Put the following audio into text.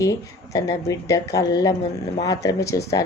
తన బిడ్డ కళ్ళ మాత్రమే చూస్తాను.